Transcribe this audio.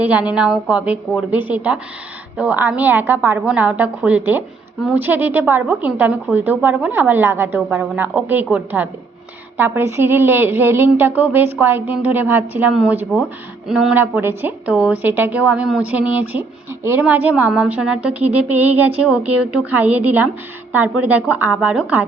জানি না ও কবে করবে সেটা। তো আমি একা পারবো না ওটা খুলতে, মুছে দিতে পারবো কিন্তু আমি খুলতেও পারবো না, আবার লাগাতেও পারবো না, ওকেই করতে হবে। তারপরে সিঁড়ির রেলিংটাকেও বেশ কয়েকদিন ধরে ভাবছিলাম মুছবো, নোংরা পড়েছে, তো সেটাকেও আমি মুছে নিয়েছি। এর মাঝে মামাম সোনার তো খিদে পেয়েই গেছে, ওকেও একটু খাইয়ে দিলাম। তারপরে দেখো আবারও কাজ।